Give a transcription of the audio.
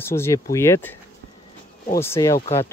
Sus e puiet. O să iau.